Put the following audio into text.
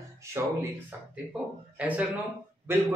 100 लिख सकते हो। ऐसा नो? बिल्कुल।